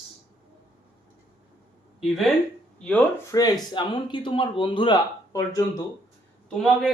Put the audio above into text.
Even your friends, এমনকি তোমার বন্ধুরা পর্যন্ত তোমাকে।